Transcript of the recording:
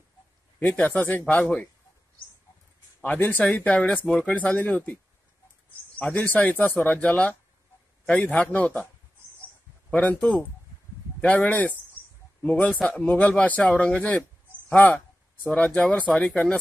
हे त्याचाच एक भाग होय. आदिलशाही त्यावेळेस मोडकळीस आलेली होती. आदिलशाहीचा स्वराज्याला काही धाक नव्हता, परंतु त्यावेळेस मुघल बादशाह औरंगजेब हा स्वराज्यावर स्वारी करण्यास.